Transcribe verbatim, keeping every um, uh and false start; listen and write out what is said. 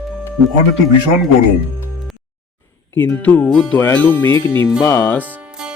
ওখানে তো ভীষণ গরম। কিন্তু দয়ালু মেঘ নিম্বাস।